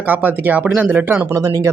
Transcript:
காப்பாற்றிக்க அப்படின்னு அந்த லெட்டர் அனுப்புனது நீங்கள்.